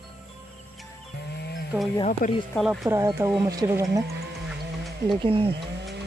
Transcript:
तो यहाँ पर इस तालाब पर आया था वो मछली पकड़ने, लेकिन।